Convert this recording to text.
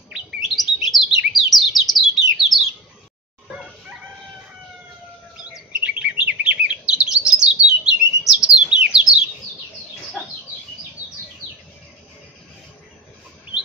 (no speech)